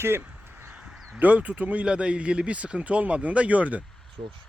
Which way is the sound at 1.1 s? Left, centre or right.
Right.